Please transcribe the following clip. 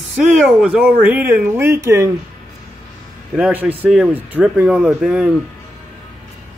Seal was overheated and leaking. You can actually see it was dripping on the dang.